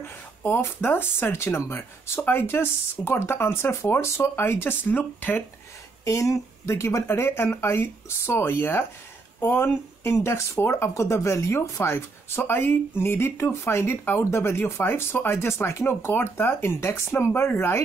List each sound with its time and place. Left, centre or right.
0.0 s speech: left
6.0 s speech: left
11.9 s speech: left